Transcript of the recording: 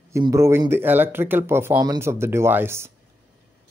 improving the electrical performance of the device.